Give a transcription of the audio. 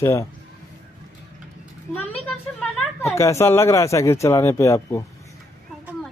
अच्छा, मम्मी कब से मना कर। कैसा लग रहा है साइकिल चलाने पे आपको? हमको।